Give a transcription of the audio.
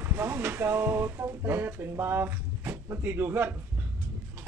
น้องเก่าตั้งแต่เป็นบ่าว มันติดอยู่เพื่อน